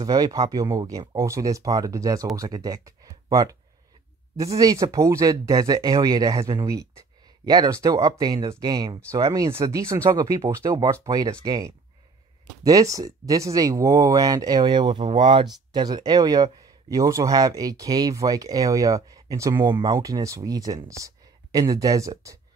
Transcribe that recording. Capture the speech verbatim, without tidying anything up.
A very popular mobile game. Also, this part of the desert looks like a dick. But this is a supposed desert area that has been leaked. Yeah, they're still updating this game. So that means a decent chunk of people still must play this game. This, this is a lowland area with a large desert area. You also have a cave-like area and some more mountainous regions in the desert.